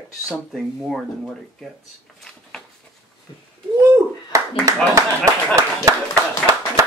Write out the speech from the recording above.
Something more than what it gets. Woo!